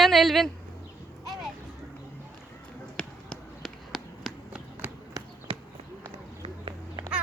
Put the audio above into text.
Elvin. Evet.